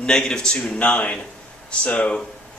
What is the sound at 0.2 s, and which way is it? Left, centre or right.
Speech, centre.